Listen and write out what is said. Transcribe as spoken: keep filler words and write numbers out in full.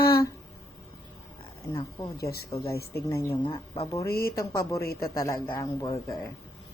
Nako, Diyos ko guys, tignan nyo nga. Paboritong paborito talaga ang burger.